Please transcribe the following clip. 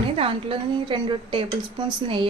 దాంట్లోని 2 table spoons నెయ్యి.